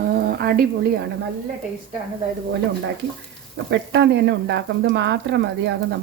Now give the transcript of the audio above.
അടിപൊളിയാണ്, നല്ല ടേസ്റ്റാണ്. ഇതുപോലെ ഉണ്ടാക്കി പെട്ടെന്ന് തന്നെ ഉണ്ടാക്കും. ഇത് മാത്രം മതിയാകും.